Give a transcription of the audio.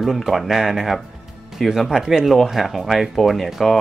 รุ่นก่อนหน้านะครับ ผิวสัมผัสที่เป็นโลหะของ iPhone เนี่ยก็